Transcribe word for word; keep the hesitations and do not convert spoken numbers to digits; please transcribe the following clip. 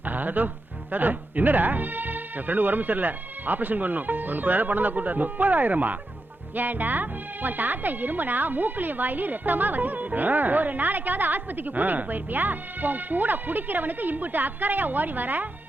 தாத்தோ, தாத்தோ. என்னடா? என் ஃப்ரெண்டு உடம்பு சரியில்லை, ஆபரேஷன் பண்ணணும். ஒரு முப்பதாயிரம் பணம் தான் கூட்டாது. முப்பதாயிரமா? ஏண்டா, உன் தாத்தா இருமுனா மூக்குலயும் வாயிலையும் ரத்தமா வந்துகிட்டு இருக்கு. ஆ. ஒரு நாளைக்காவது ஆஸ்பத்திரிக்கு கூட்டிட்டு போயிருப்பியா? உன் கூட குடிக்கிறவனுக்கு இம்புட்டு அக்கறையா ஓடி வர.